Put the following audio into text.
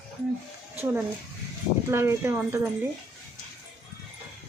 చూడండి, ఇట్లాగైతే ఉంటుందండి.